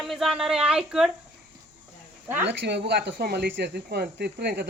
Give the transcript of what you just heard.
आम्ही जाणार आहे आईकड. लक्ष्मी बघ आता सोमाला विचारते पण ते प्रियंका.